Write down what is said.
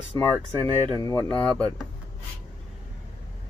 Marks in it and whatnot, but.